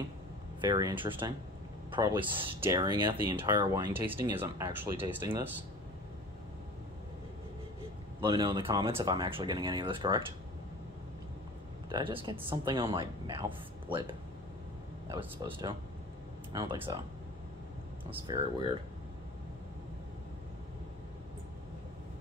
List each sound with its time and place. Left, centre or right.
0.7 s speech: centre
8.2 s speech: centre
11.9 s speech: centre
16.9 s speech: centre
18.3 s speech: centre